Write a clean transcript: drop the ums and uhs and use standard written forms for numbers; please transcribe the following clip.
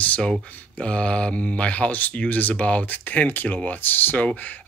So my house uses about 10 kilowatts. So